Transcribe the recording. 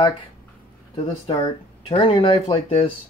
Back to the start. Turn your knife like this.